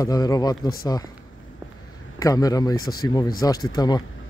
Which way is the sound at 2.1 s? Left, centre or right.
Centre.